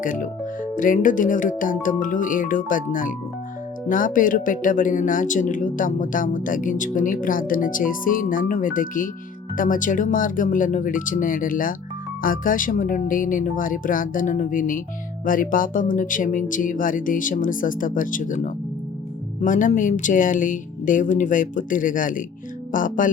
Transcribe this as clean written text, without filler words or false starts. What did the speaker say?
2 దినవృత్తాంతములు 7:14. నా పేరు పెట్టబడిన నా జనులు తమ్ము తాము తగ్గించుకుని ప్రార్థన చేసి నన్ను వెదకి తమ చెడు మార్గములను విడిచిన ఎడల ఆకాశము నుండి నేను వారి ప్రార్థనను విని వారి పాపమును క్షమించి వారి దేశమును స్వస్థపరచుదును. మనం ఏం చేయాలి? దేవుని వైపు తిరగాలి. పాపాల.